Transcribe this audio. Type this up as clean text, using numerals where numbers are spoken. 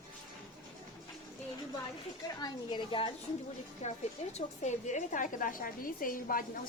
Everybody tekrar aynı yere geldi. Çünkü buradaki kıyafetleri çok sevdi. Evet arkadaşlar, biz Everybody'nin.